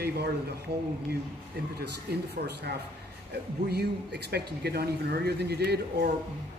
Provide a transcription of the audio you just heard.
Gave Ireland a whole new impetus in the first half. Were you expecting to get on even earlier than you did, or